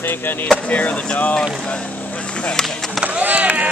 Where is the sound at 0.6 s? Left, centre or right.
Left.